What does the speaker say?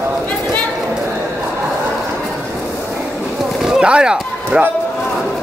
Der, ja! Bra.